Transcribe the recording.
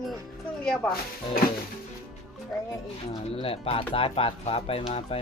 ครึ่งเดียวบ่ เออ ไปไงอีก นั่นแหละ ปาดซ้ายปาดขวาไปมาไป